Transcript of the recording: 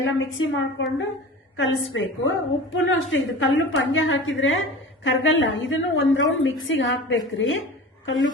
ಎಲ್ಲ ಮಿಕ್ಸಿ ಮಾಡಿಕೊಂಡು ಕಲಿಸ್ಬೇಕು. ಉಪ್ಪುನು ಅಷ್ಟೇ, ಇದು ಕಲ್ಲುಪ್ಪು ಹಂಗೆ ಹಾಕಿದ್ರೆ ಕರ್ಗಲ್ಲ. ಇದನ್ನು ಒಂದ್ ರೌಂಡ್ ಮಿಕ್ಸಿಗೆ ಹಾಕ್ಬೇಕ್ರಿ ಕಲ್ಲು.